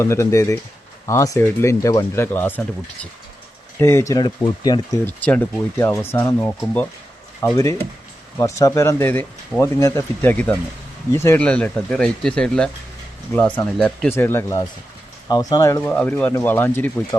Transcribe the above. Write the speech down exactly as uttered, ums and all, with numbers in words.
വന്നിട്ട് എന്ത് ചെയ്ത്, ആ സൈഡിൽ എന്റെ വണ്ടിയുടെ ഗ്ലാസ് ആണ്ട് പൊട്ടിച്ച് ടേച്ചിനായിട്ട് പൊട്ടിയാണ്ട് തെറിച്ചാണ്ട് പോയിട്ട് അവസാനം നോക്കുമ്പോൾ അവർ വർക്ക്ഷോപ്പുകാരെന്ത് ചെയ്ത്, ഓ ഇങ്ങനത്തെ ഫിറ്റാക്കി തന്നു. ഈ സൈഡിലല്ല കേട്ടോ, ഇത് റൈറ്റ് സൈഡിലെ ഗ്ലാസ്സാണ്, ലെഫ്റ്റ് സൈഡിലെ ഗ്ലാസ്. അവസാനം അയാൾ അവർ പറഞ്ഞു വളാഞ്ചേരി പോയി.